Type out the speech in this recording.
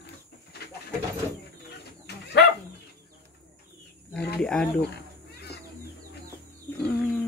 Baru diaduk.